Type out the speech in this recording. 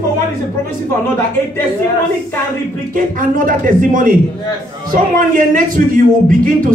For one is a prophecy for another. A testimony can replicate another testimony. Yes. Someone here next week, you will begin to